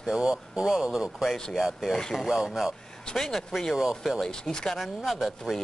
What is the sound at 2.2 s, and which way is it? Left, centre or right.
Speech, centre.